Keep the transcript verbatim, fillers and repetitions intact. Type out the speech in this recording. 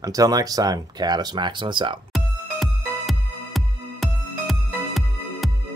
Until next time, Chaotus Maximus out.